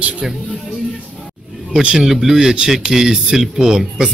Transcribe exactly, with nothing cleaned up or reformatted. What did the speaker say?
Очень люблю я чеки из Сильпо.